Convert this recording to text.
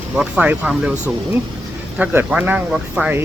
รถไฟความเร็วสูง ถ้าเกิดว่านั่งรถไฟ